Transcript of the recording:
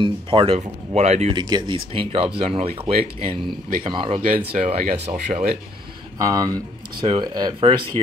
Part of what I do to get these paint jobs done really quick and they come out real good, so I guess I'll show it. So at first here,